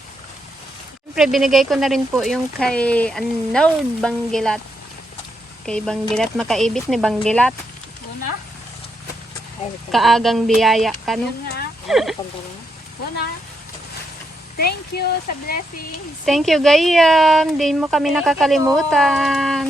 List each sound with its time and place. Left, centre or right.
1.1 s a woman's voice: centre
5.6 s a woman's voice: centre
9.9 s a woman's voice: centre
11.4 s a sound: left
11.9 s a woman's voice: centre
14.6 s speech: left
16.2 s a woman's voice: centre